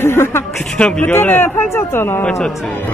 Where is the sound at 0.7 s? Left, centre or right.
Left.